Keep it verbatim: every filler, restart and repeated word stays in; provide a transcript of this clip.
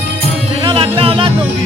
টেকা লাগলে আওলাদ নবী।